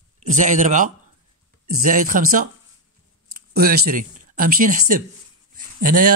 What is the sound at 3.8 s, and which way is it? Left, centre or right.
Speech, right.